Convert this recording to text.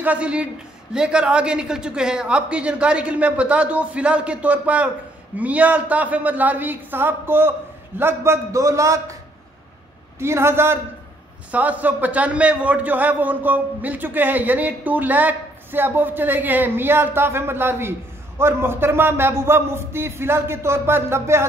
खासी लीड लेकर आगे निकल चुके हैं। आपकी जानकारी के लिए मैं बता दूं, फिलहाल के तौर पर मियां अल्ताफ़ अहमद लारवी साहब को लगभग 2,03,795 वोट जो है वो उनको मिल चुके हैं, यानी 2 लाख से अबव चले गए हैं मियां अल्ताफ़ अहमद लारवी। और मोहतरमा महबूबा मुफ्ती फ़िलहाल के तौर पर 90।